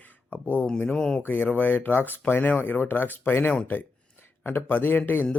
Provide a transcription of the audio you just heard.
అబ్బో మినిమం ఒక 20 ట్రాక్స్ పైనే, 20 ట్రాక్స్ పైనే ఉంటాయి. అంటే 10 అంటే ఎందుకు?